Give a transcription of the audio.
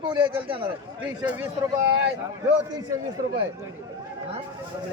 बोले त्याला देणार आहे 320 रुपये. हो, 320 रुपये. हा?